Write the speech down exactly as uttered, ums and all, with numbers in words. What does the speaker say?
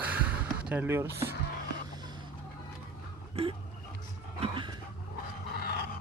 Terliyoruz.